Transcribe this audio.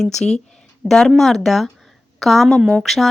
ధర్మార్థ కామ మోక్ష.